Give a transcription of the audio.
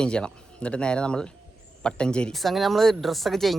Change ചെയ്യണം. എന്നിട്ട് നേരെ നമ്മൾ പട്ടഞ്ചേരി. അങ്ങനെ നമ്മൾ ഡ്രസ്സൊക്കെ ചേഞ്ച്.